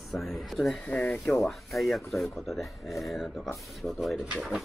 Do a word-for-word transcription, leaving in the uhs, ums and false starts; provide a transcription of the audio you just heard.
さい。ちょっとね、えー、今日は大役ということで、えー、なんとか仕事を得れてよか